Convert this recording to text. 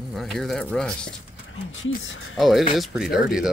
I hear that rust. I mean, jeez. Oh, it is pretty dirty though.